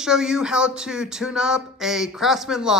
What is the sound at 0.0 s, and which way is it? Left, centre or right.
Speech, centre.